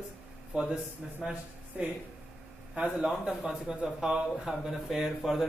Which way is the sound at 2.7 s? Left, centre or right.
Centre.